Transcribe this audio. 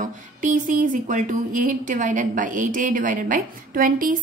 TC is equal to 8 divided by 8A divided by 20.